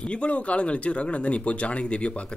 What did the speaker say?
இவ்வளவு காலம் கழிச்சு ரகுநந்தன் இப்போ ஜானகி தேவியை பாக்குறாரு.